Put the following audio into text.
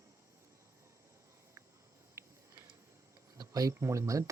இந்த பைப் மூலிமா தான்.